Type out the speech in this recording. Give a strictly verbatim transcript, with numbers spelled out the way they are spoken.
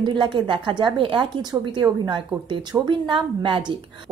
ঐন্দ্রিলাকে দেখা যাবে একই ছবিতে অভিনয় করতে। ছবির নাম ম্যাজিক।